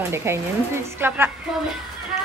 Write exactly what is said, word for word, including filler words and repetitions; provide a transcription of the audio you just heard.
आं देखायनो सिख्लाफ्रा।